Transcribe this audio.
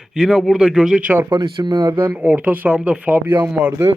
Yine burada göze çarpan isimlerden orta sahamda Fabian vardı.